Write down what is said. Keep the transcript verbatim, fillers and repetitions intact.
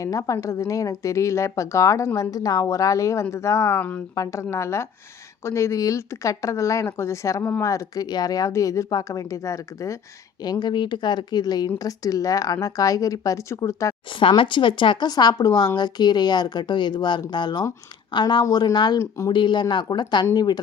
என்ன பண்ணுறதுன்னே எனக்கு தெரியல. இப்போ கார்டன் வந்து நான் ஒரு ஆளே வந்து தான் பண்ணுறதுனால கொஞ்சம் இது இழுத்து கட்டுறதெல்லாம் எனக்கு கொஞ்சம் சிரமமாக இருக்குது. யாரையாவது எதிர்பார்க்க வேண்டியதாக இருக்குது. எங்கள் வீட்டுக்காருக்கு இதில் இன்ட்ரெஸ்ட் இல்லை. ஆனால் காய்கறி பறித்து கொடுத்தா, சமைச்சு வச்சாக்கா சாப்பிடுவாங்க, கீரையாக இருக்கட்டும் எதுவாக இருந்தாலும். ஆனால் ஒரு நாள் முடியலன்னா கூட தண்ணி விடுற.